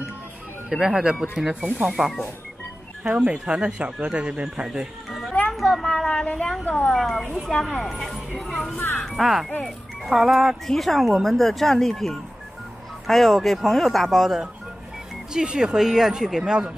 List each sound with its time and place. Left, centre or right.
0.7 s speech: centre
3.0 s speech: centre
4.6 s speech: centre
5.5 s a sound: centre
6.6 s speech: centre
8.7 s speech: left
9.0 s speech: centre